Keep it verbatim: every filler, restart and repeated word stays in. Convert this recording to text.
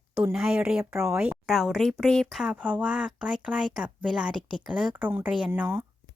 ตุนให้เรียบร้อย เรารีบๆค่ะ เพราะว่าใกล้ๆกับเวลาเด็กๆเลิกโรงเรียนเนาะ